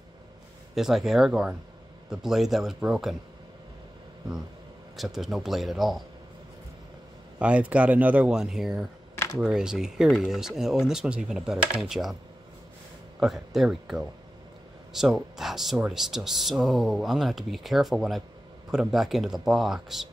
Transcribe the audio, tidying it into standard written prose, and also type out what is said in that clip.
It's like Aragorn, the blade that was broken. Except there's no blade at all. I've got another one here. Where is he? Here he is. Oh, and this one's even a better paint job. Okay, there we go. So that sword is still so... I'm going to have to be careful when I put him back into the box.